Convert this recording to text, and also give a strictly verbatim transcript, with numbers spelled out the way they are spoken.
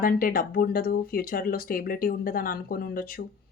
అంటే డబ్బు ఉండదు, ఫ్యూచర్లో స్టేబిలిటీ ఉండదు అని అనుకొని ఉండొచ్చు.